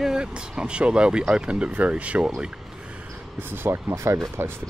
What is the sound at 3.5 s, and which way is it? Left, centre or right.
Speech, right.